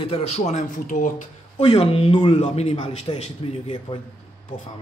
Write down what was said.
Soha nem futott, olyan nulla minimális teljesítményű gép, hogy pofám.